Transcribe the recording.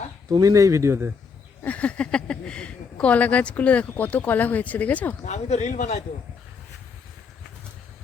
তুমি নেই ভিডিওতে। কলা গাছগুলো দেখো কত কলা হয়েছে, দেখেছো? আমি তো রিল বানাই তো।